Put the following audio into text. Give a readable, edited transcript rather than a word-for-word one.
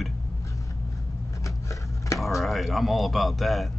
All right, I'm all about that.